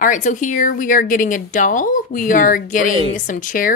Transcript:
All right, so here we are getting a doll. We are getting some chairs.